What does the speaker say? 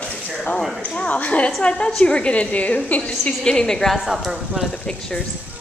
Oh, wow. That's what I thought you were going to do. She's getting the grasshopper with one of the pictures.